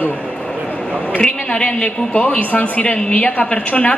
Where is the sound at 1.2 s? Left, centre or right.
Left.